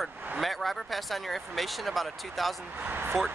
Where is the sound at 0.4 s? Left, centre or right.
Centre.